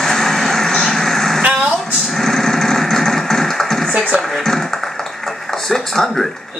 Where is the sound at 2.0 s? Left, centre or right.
Centre.